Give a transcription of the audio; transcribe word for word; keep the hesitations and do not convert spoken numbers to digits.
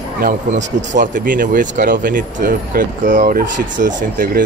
Ne-am cunoscut foarte bine, băieți care au venit, cred că au reușit să se integreze.